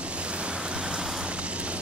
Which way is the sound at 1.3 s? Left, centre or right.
Right.